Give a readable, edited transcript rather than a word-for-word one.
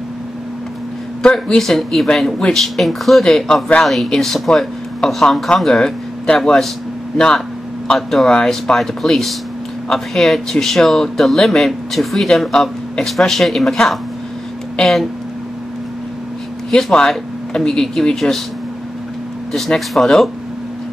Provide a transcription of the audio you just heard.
But recent event, which included a rally in support of Hong Konger that was not authorized by the police, appeared to show the limit to freedom of expression in Macau. And here's why. Let me give you just this next photo.